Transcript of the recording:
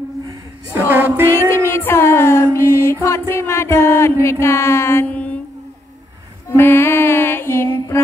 โชคดีที่มีเธอมีคนที่มาเดินด้วยกัน แม้อีก